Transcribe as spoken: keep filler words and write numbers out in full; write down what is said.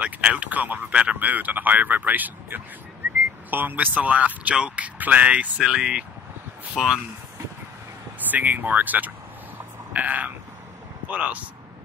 Like outcome of a better mood and a higher vibration. You know, hum, whistle, laugh, joke, play, silly, fun, singing more, et cetera. Um, what else?